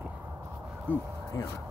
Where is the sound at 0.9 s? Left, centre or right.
Left.